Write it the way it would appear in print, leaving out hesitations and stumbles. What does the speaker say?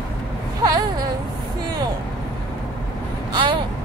Pen and seal.